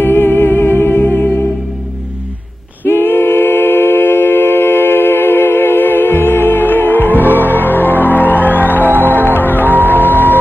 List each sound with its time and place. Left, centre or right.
0.0 s music: left
2.8 s a capella: left
9.7 s music: right
9.9 s music: left